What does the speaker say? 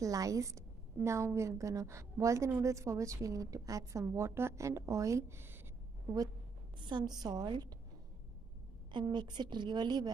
Sliced. Now we're gonna boil the noodles, for which we need to add some water and oil with some salt and mix it really well.